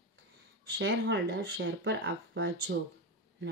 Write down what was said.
Shareholder share પર આપવા જોગ.